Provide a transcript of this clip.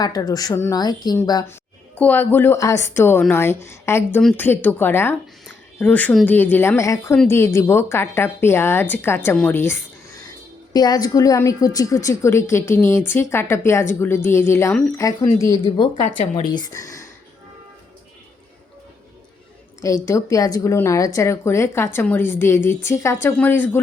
কাটা রসুন নয় কিংবা কোয়াগুলো আস্তও নয়, একদম থেতো করা রসুন দিয়ে দিলাম। এখন দিয়ে দিব কাটা পেঁয়াজ, কাঁচামরিচ। পেঁয়াজগুলো আমি কুচি কুচি করে কেটে নিয়েছি, কাটা পেঁয়াজগুলো দিয়ে দিলাম। এখন দিয়ে দিব কাঁচামরিচ। এই তো পেঁয়াজগুলো নাড়াচাড়া করে কাঁচামরিচ দিয়ে দিচ্ছি। কাঁচামরিচগুলো।